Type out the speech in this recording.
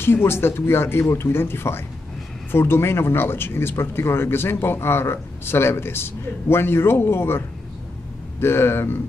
Keywords that we are able to identify for domain of knowledge in this particular example are celebrities. When you roll over the